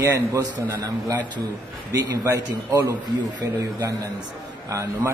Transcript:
Here in Boston, and I'm glad to be inviting all of you fellow Ugandans, no matter.